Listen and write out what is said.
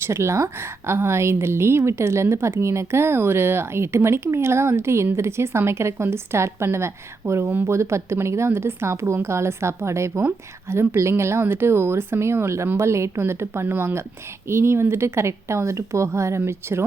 ஆரம்பிச்சிடலாம். இந்த லீவ் விட்டதுலேருந்து பார்த்தீங்கன்னாக்கா ஒரு 8 மணிக்கு மேலே தான் வந்துட்டு எந்திரிச்சு சமைக்கிறதுக்கு வந்து ஸ்டார்ட் பண்ணுவேன். ஒரு 9, 10 மணிக்கு தான் வந்துட்டு சாப்பிடுவோம் காலை சாப்பாடேவும். அதுவும் பிள்ளைங்கள்லாம் வந்துட்டு ஒரு சமயம் ரொம்ப லேட் வந்துட்டு பண்ணுவாங்க. இனி வந்துட்டு கரெக்டாக வந்துட்டு போக ஆரம்பிச்சிரும்.